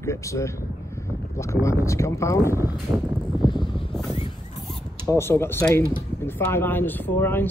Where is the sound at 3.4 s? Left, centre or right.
Centre.